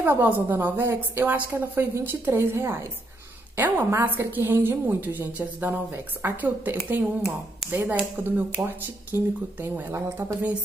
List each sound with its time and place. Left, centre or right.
0.0 s a woman's voice: right